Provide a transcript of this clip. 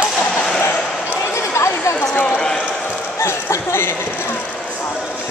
你打完之後咁樣。